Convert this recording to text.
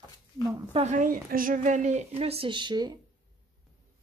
Bon, pareil, je vais aller le sécher.